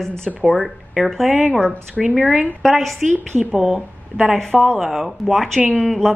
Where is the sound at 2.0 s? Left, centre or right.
Centre.